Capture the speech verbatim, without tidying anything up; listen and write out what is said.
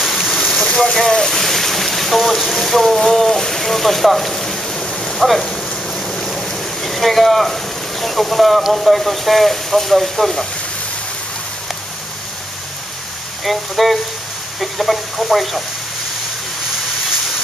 とりわけ思想信条を理由とした差別、いじめが深刻な問題として存在しております。In today's big Japanese corporation,